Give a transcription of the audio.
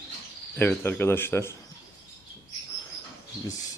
Evet arkadaşlar. Biz